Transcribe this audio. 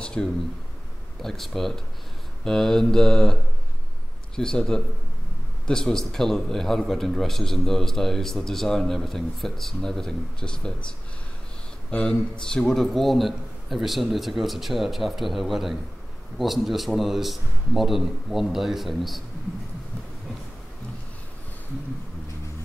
Costume expert, and she said that this was the colour that they had wedding dresses in those days, the design and everything fits and everything just fits. And she would have worn it every Sunday to go to church after her wedding. It wasn't just one of those modern one-day things.